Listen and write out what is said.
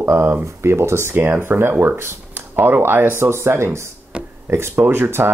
Be able to scan for networks. AutoISO settings, exposure time.